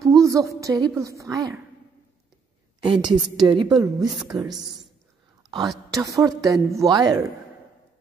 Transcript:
Pools of terrible fire, and his terrible whiskers are tougher than wire.